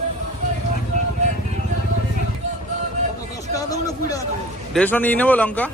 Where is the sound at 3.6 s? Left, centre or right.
Centre.